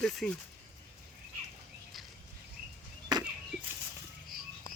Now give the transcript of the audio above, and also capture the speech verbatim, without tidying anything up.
দিছি।